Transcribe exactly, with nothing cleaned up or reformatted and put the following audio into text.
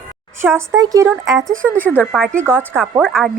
সস্তায় কিনুন এত সুন্দর সুন্দর পার্টি গজ কাপড় আর।